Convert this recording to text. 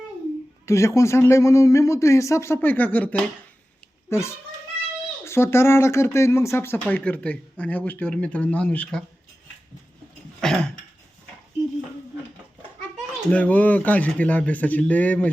तुझ्या कोण सांडलंय म्हणून मी म्हणतो हे साफसफाई का करतंय, तर स्वतः राडा करतंय आणि मग साफसफाई करतंय. आणि ह्या गोष्टीवर मित्रांनो अनुष्का लय व काळजी तिला अभ्यासाची लय म्हणजे.